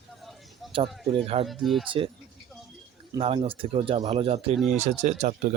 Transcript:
চাঁদপুরে ঘাট দিয়েছে। নারায়ণগঞ্জ থেকেও যা ভালো যাত্রী নিয়ে এসেছে চাঁদপুর।